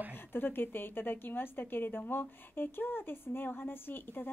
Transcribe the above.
届けていただきましたけれども、今日はですね、お話しいただ